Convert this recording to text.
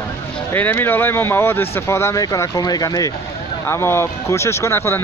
اینمی لالای ما مواد استفاده می‌کنه، خب می‌گه نه، اما کوشش کنه خود.